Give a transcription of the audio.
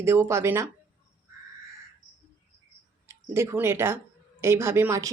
খিদেও পাবে না। দেখুন, এটা এইভাবে মাখিয়ে।